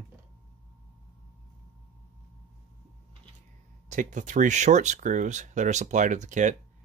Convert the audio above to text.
Take the three short screws that are supplied with the kit.